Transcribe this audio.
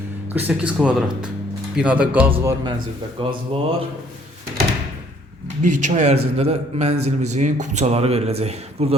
48 kvadratdır. Binada qaz var, mənzildə qaz var. 1-2 ay ərzində də mənzilimizin kupçaları veriləcək. Burada.